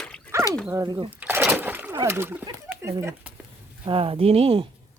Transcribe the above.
అదిగో అదిగో అదిగో. దీని.